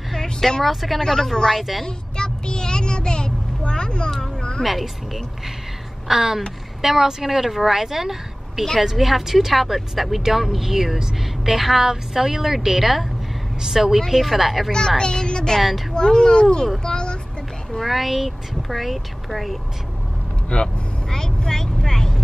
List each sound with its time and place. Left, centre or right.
0.1 s vehicle: centre
0.7 s speech: centre
0.9 s speech: centre
1.6 s speech: centre
1.9 s vehicle: left
4.2 s cat: left
4.6 s speech: centre
14.0 s speech: centre
14.7 s speech: left
16.8 s a sound: left
17.7 s speech: centre
20.6 s vehicle: centre
21.5 s speech: centre